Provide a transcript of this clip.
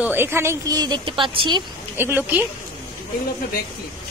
তো এখানে কি দেখতে পাচ্ছি, এগুলো কি? এগুলো আপনার ব্যাক ক্লিপ।